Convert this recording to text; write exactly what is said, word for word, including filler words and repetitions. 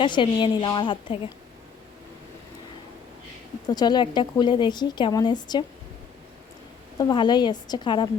সে নিয়ে নিল আমার হাত থেকে। তো চলো একটা খুলে দেখি কেমন এসছে। তো ভালোই এসছে, খারাপ।